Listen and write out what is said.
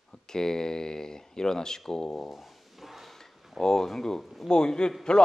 오케이, 일어나시고. 형규 뭐 이게 별로.